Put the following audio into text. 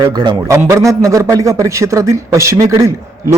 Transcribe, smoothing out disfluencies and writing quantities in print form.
घडामोडी. अंबरनाथ नगरपालिका परिक्षेत्रातील पश्चिमेकडील.